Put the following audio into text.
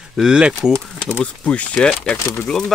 leku, no bo spójrzcie, jak to wygląda.